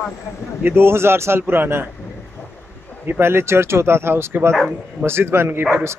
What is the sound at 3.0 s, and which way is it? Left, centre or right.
Speech, right.